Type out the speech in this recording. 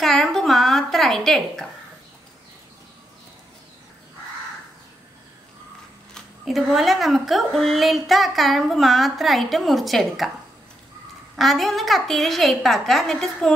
കഴമ്പ് മാത്രമായിട്ട് എടുക്കാം. ഇതുപോലെ നമുക്ക് ഉള്ളിലത്തെ കഴമ്പ് മാത്രമായിട്ട് മുറിച്ചെടുക്കാം. ആദ്യം ഒന്ന് കത്തിയിൽ ഷേപ്പാക്കുക, എന്നിട്ട് സ്പൂൺ.